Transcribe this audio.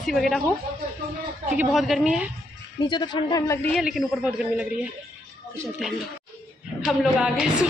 वगैरह हो, क्योंकि बहुत गर्मी है। नीचे तो ठंड ठंड लग रही है, लेकिन ऊपर बहुत गर्मी लग रही है। तो चलते हैं हम लोग आ गए।